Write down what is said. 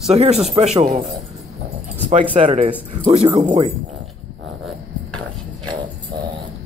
So here's a special of Spike Saturdays. Who's your good boy?